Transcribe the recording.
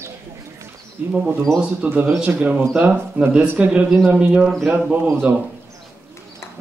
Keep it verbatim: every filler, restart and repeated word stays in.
Имам удоволствието да връча грамота на детска градина Миньор, град Бобов дол.